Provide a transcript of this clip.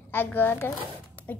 Agora.